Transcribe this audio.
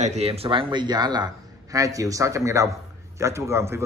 Này thì em sẽ bán với giá là 2.600.000 đồng, giá chú gồm phí.